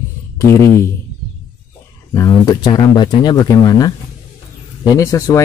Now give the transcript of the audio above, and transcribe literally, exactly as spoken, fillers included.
kiri. Nah, untuk cara bacanya bagaimana? Ini sesuai.